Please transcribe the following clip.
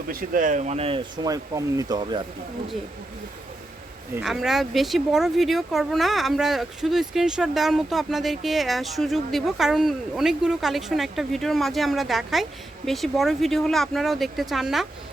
বেশি মানে সময় কম নিতে হবে আর কি। জি, আমরা বেশি বড় ভিডিও করব না, আমরা শুধু স্ক্রিনশট দেওয়ার মতো আপনাদেরকে সুযোগ দিব, কারণ অনেকগুলো কালেকশন একটা ভিডিওর মাঝে আমরা দেখাই। বেশি বড় ভিডিও হলে আপনারাও দেখতে চান না।